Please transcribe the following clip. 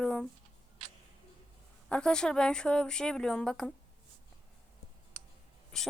Arkadaşlar, ben şöyle bir şey biliyorum, bakın.